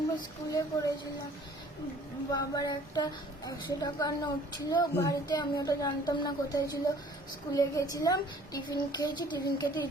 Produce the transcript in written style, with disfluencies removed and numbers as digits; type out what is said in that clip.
স্কুলে করেছিলাম। বাবার একটা 100 টাকার নোট ছিল বাড়িতে, আমি ওটা জানতাম না কোথায় ছিল। স্কুলে গেছিলাম, টিফিন খেয়েছি, টিফিন খেতে।